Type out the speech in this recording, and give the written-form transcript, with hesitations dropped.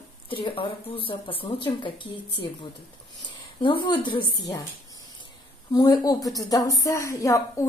Три арбуза. Посмотрим, какие те будут. Ну вот, друзья, мой опыт удался. Я